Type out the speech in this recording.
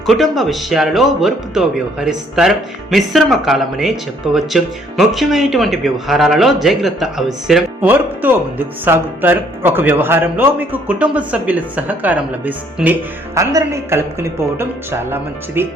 కుటుంబ విషయాలలో ఓర్పుతో వ్యవహరిస్తారు. మిశ్రమ కాలమనే చెప్పవచ్చు. ముఖ్యమైనటువంటి వ్యవహారాలలో జాగ్రత్త అవసరం. ఓర్పుతో ముందుకు సాగుతారు. ఒక వ్యవహారంలో మీకు కుటుంబ సభ్యుల సహకారం లభిస్తుంది. అందరినీ కలుపుకుని పోవడం చాలా మంచిది.